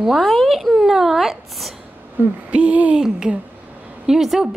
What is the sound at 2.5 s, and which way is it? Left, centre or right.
Speech, right.